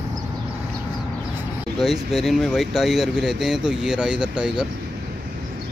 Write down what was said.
Guys Bahrain में भाई tiger भी रहते हैं, तो ये रहा इधर टाइगर।